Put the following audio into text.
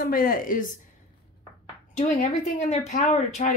Somebody that is doing everything in their power to try